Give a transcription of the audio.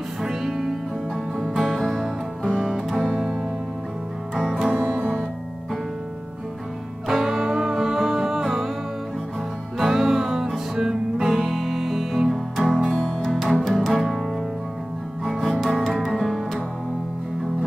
Free. Oh, lonesome me.